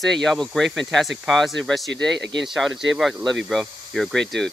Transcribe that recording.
Y'all have a great, fantastic, positive rest of your day. Again, shout out to J-Barks. I love you, bro. You're a great dude.